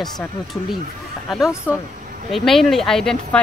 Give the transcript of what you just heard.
To live. And also, they mainly identify.